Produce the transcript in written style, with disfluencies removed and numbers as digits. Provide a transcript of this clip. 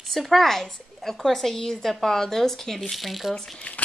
Surprise! Of course, I used up all those candy sprinkles.